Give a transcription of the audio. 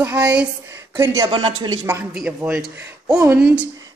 Heiß. Könnt ihr aber natürlich machen, wie ihr wollt. Und